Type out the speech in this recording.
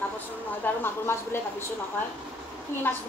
জনাবচোন। মই বাৰু মাগুৰ মাছ বুলিয়ে ভাবিছোঁ, নহয় শিঙি মাছ।